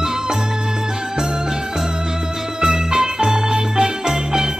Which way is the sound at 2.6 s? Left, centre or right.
Right.